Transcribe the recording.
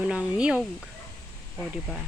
Ng niyog. O, di ba?